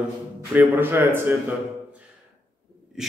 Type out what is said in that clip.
Преображается это.